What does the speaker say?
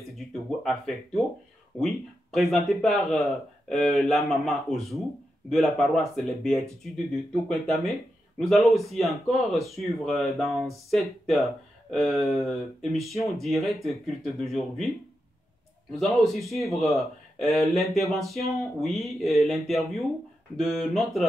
Du Togo Affecto, oui, présenté par la maman Ozu de la paroisse Les Béatitudes de Tokointame. Nous allons aussi encore suivre dans cette émission directe culte d'aujourd'hui. Nous allons aussi suivre l'intervention, oui, l'interview de notre